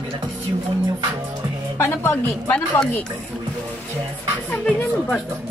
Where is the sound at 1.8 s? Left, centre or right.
Left.